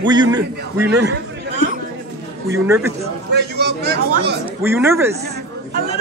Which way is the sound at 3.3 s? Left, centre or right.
Right.